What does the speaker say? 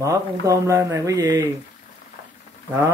Bỏ con tôm lên này quý vị. Đó.